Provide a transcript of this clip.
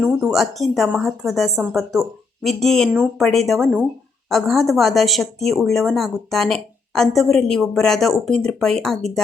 ಎನ್ನುವುದು ಅತ್ಯಂತ ಮಹತ್ವದ ಸಂಪತ್ತು. ವಿದ್ಯೆಯನ್ನು ಪಡೆದವನು ಅಗಾಧವಾದ ಶಕ್ತಿ ಉಳ್ಳವನಾಗುತ್ತಾನೆ. ಅಂಥವರಲ್ಲಿ ಒಬ್ಬರಾದ ಉಪೇಂದ್ರ ಪೈ ಆಗಿದ್ದಾರೆ.